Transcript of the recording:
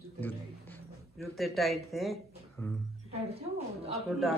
जूते टाइट थे। टाइट थे वो। उसको।